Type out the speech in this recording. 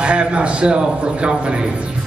I have myself for company.